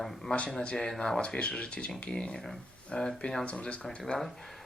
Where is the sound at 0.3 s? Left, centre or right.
Centre.